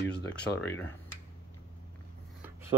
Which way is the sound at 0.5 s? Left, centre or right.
Left.